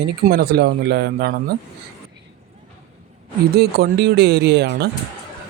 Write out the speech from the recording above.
എനിക്ക് മനസ്സിലാവുന്നില്ല എന്താണെന്ന്. ഇത് കൊണ്ടിയുടെ ഏരിയയാണ്.